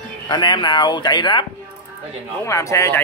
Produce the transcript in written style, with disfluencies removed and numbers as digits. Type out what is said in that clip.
Anh em nào chạy Grab muốn làm xe chạy.